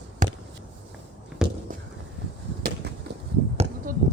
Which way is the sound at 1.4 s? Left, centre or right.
Centre.